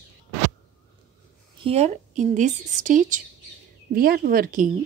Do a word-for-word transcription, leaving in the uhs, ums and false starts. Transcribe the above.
Here in this stitch we are working.